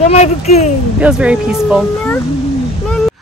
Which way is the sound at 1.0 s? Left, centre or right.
Centre.